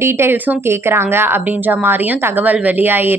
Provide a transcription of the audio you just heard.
டீட்டெயில்ஸும் கேட்குறாங்க அப்படின்ற மாதிரியும் தகவல் வெளியாகி.